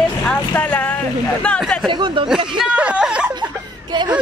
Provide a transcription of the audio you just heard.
Hasta la... No, o sea, segundo viaje. No.